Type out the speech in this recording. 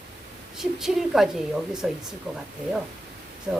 17일까지 여기서 있을 것 같아요. 그래서